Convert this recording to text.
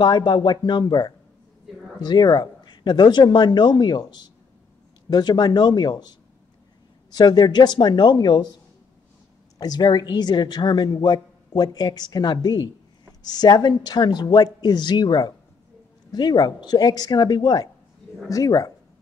Divide by what number? 0. 0. Now those are monomials. Those are monomials. So if they're just monomials, it's very easy to determine what x cannot be. 7 times what is 0? 0. So x cannot be what? 0.